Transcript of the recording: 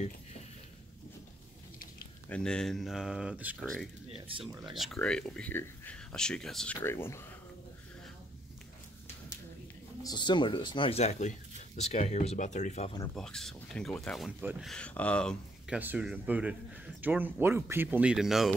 And then this gray. Yeah, similar to that guy. This gray over here. I'll show you guys this gray one. So similar to this, not exactly. This guy here was about 3,500 bucks, so we can go with that one. But kind of suited and booted. Jordan, what do people need to know?